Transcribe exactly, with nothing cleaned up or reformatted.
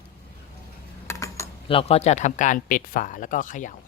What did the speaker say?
เราก็จะทำการปิดฝาแล้วก็เขย่า